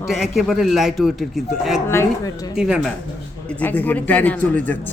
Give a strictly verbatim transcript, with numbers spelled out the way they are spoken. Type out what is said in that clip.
এটা একেবারে লাইট ওয়েটের কিন্তু, এক ভরি Light weight এর। তিন আনা। এই যে দেখেন, এক ভরি তিন আনা। ডাইরেক্ট চলে যাচ্ছে।